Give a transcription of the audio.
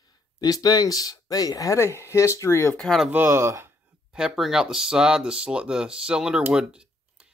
These things, they had a history of kind of peppering out the side. The cylinder would